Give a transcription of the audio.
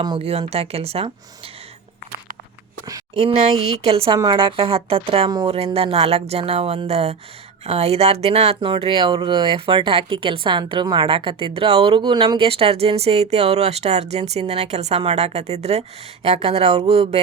ಮುಗಿಯುವಂಥ ಕೆಲಸ. ಇನ್ನು ಈ ಕೆಲಸ ಮಾಡಾಕ ಹತ್ತತ್ರ 3ರಿಂದ 4 ಜನ ಒಂದು 5-6 ದಿನ ಆತು ನೋಡ್ರಿ. ಅವರು ಎಫರ್ಟ್ ಹಾಕಿ ಕೆಲಸ ಅಂತೂ ಮಾಡಾಕತ್ತಿದ್ರು. ಅವ್ರಿಗೂ ನಮ್ಗೆ ಎಷ್ಟು ಅರ್ಜೆನ್ಸಿ ಐತಿ, ಅವರು ಅಷ್ಟು ಅರ್ಜೆನ್ಸಿಯಿಂದನೇ ಕೆಲಸ ಮಾಡಾಕತ್ತಿದ್ರು. ಯಾಕಂದ್ರೆ ಅವ್ರಿಗೂ.